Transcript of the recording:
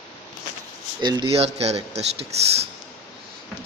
LDR characteristics.